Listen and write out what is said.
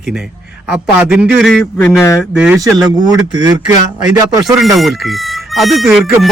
അപ്പൊ അതിന്റെ ഒരു പിന്നെ ദേഷ്യം എല്ലാം കൂടി തീർക്കുക, അതിന്റെ ആ പ്രഷർ ഉണ്ടാവും ഓൽക്ക്. അത് തീർക്കുമ്പോ.